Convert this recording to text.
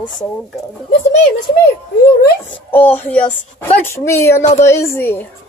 So good. Mr. Mayor, Mr. Mayor, are you alright? Oh, yes. Fetch me another Izzy.